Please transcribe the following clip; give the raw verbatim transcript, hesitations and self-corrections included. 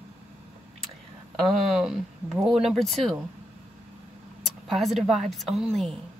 Um, rule number two, positive vibes only.